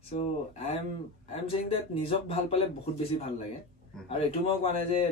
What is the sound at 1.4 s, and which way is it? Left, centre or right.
Speech, left.